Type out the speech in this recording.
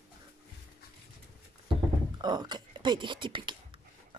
Ok, pejdi k tipiki.